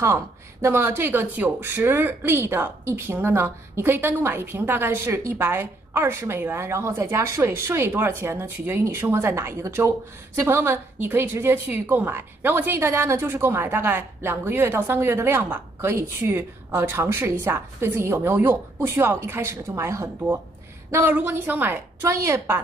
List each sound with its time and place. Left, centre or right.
0.0 s a woman's voice: right
20.9 s speech: right
22.0 s a woman's voice: right